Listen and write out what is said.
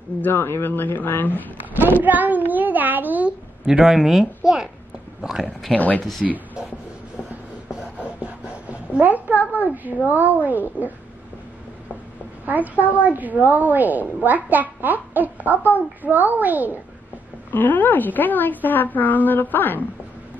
Don't even look at mine. I'm drawing you, Daddy. You're drawing me? Yeah. Okay, I can't wait to see. What's Purple drawing? What's Purple drawing? What the heck is Purple drawing? I don't know. She kind of likes to have her own little fun.